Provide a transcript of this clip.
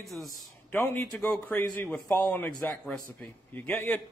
Is don't need to go crazy with following an exact recipe. You get your